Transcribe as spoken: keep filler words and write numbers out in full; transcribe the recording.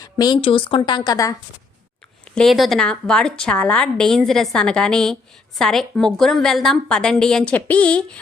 మేం చూసుకుంటాం కదా. లేదొదిన, వాడు చాలా డేంజరస్ అనగానే సరే ముగ్గురం వెళ్దాం పదండి అని చెప్పి.